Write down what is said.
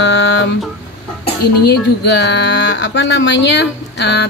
Ininya juga apa namanya,